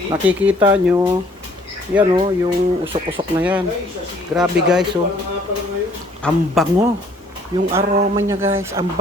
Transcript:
Nakikita nyo, yan oh, yung usok-usok na yan. Grabe guys, oh. Ang bango. Yung aroma niya guys, ang